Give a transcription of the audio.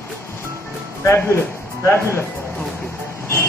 Fabulous, fabulous. Okay.